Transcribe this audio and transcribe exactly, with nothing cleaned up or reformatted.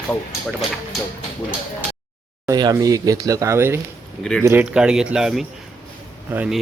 पाहू, पटपट जाऊ, बोलू. हे आम्ही घेतलं काय रे? Great. Great card घेतला आम्ही आणि.